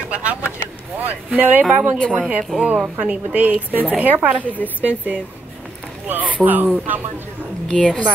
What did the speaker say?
But how much is one? No, they buy one get one half off, honey. But they expensive. Like, hair products is expensive. Well, food, how much is it? Gifts.